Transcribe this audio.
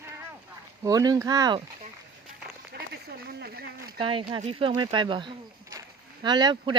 โหนึ่งข้าว ไม่ได้ไปสวนมนต์หรอไม่ได้ ไปค่ะ พี่เฟื่องไม่ไปบ่ เอาแล้วผู้ใด